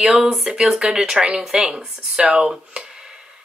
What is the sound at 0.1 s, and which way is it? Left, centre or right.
A woman's voice, centre.